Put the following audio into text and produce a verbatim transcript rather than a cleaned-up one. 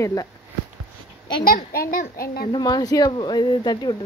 இல்லை. ரெண்டும் ரெண்டும் ரெண்டும். ரெண்டு சீரா இது தட்டி விட்டு.